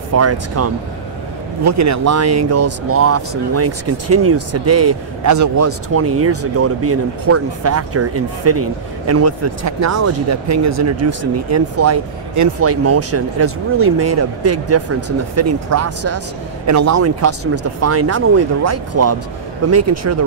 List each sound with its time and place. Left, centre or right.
0.1 s speech: right